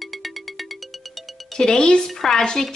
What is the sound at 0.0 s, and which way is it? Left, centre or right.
Music, centre.